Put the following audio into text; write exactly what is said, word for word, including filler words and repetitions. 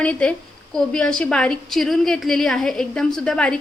आणि ते कोबी अशी बारीक चिरून घेतलेली आहे, एकदमसुद्धा बारीक.